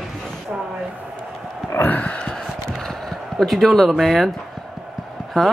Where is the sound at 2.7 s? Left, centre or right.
Centre.